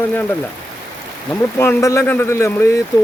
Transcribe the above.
പറഞ്ഞാണ്ടല്ല, നമ്മൾ പണ്ടെല്ലാം കണ്ടിട്ടില്ലേ, നമ്മൾ ഈ.